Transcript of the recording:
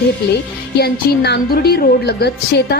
ढेपले यांची नांदुर्डी रोड लगत शेतात.